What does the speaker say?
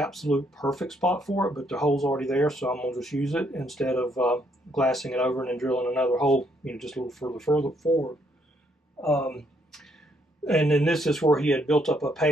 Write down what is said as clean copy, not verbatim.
Absolute perfect spot for it, but the hole's already there, so I'm gonna just use it instead of glassing it over and then drilling another hole, you know, just a little further forward. And then this is where he had built up a